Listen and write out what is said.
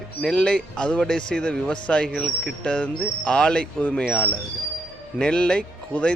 நெல்லை அறுவடை செய்த விவசாயிகள் கிட்ட இருந்து ஆலை உரிமையாளர்கள் நெல்லை.